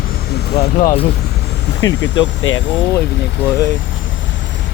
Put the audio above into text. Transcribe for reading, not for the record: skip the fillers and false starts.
มีกลัวล้อหลุด กระจกแตกโอ้ยเป็นไงกลัวเอ้ย